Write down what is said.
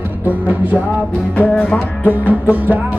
To není žádný téma, dokud to dá.